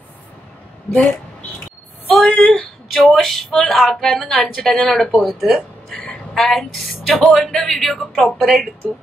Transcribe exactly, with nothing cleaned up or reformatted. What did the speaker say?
Full Josh, full ആക്രാന്തം കാണിച്ചിട്ടാണ് ഞാൻ അവിടെ പോയത്. ആൻഡ് സ്റ്റോറിന്റെ വീഡിയോ ഒക്കെ പ്രോപ്പറായി എടുത്തു.